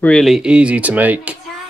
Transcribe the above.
Really easy to make.